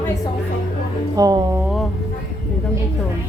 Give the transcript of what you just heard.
อ๋อ นี่ท่านผู้ชม